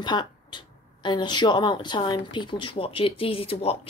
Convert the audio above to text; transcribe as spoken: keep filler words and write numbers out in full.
Compact and in a short amount of time, people just watch it. It's easy to watch.